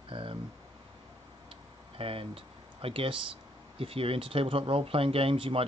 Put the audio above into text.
And I guess if you're into tabletop role-playing games, you might